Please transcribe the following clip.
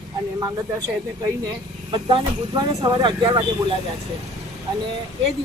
અને મામલતદાર સાહેબને કહીને બધાને બુધવારે સવારે 11 વાગે બોલાવ્યા છે અને એ દિવસે.